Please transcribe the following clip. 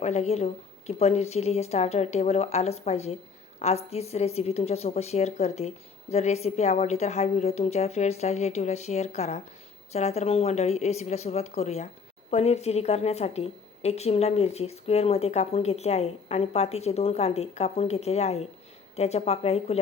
गेलो की पनीर चिली हे स्टार्टर टेबलवर आलंच पाहिजे. आज तीच रेसिपी तुमच्यासोबत शेअर करते. जर रेसिपी आवडली तर हा व्हिडिओ तुमच्या फ्रेंड्सला, रिलेटिव्हला शेअर करा. चला तर मग मंडळी, रेसिपीला सुरुवात करूया. पनीर चिली करण्यासाठी एक शिमला मिरची स्क्वेअरमध्ये कापून घेतली आहे आणि पातीचे 2 कांदे कापून घेतलेले आहे. त्याच्या पाकळ्याही खुल्या.